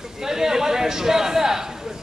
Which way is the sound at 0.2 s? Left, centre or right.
Centre.